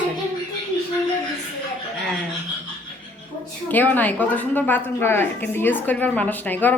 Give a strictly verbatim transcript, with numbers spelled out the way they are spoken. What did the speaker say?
কিন্তু কি সুন্দর দিছে। হ্যাঁ, কেউ নাই। কত সুন্দর বাথরুমটা, কিন্তু ইউজ করবার মানুষ নাই। গরম।